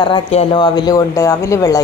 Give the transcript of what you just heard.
തയ്യാറാക്കിയാലോ അവിൽ കൊണ്ട് അവിൽ വെള്ള.